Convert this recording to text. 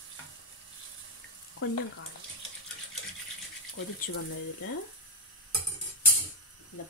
கொஞ்சம் காணும். கொதிச்சு வந்த இதில் இந்த